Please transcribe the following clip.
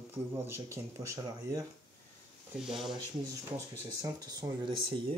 Vous pouvez voir déjà qu'il y a une poche à l'arrière. Après, derrière la chemise, je pense que c'est simple. De toute façon, je vais l'essayer.